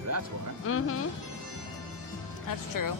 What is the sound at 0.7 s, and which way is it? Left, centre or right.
Speech, left.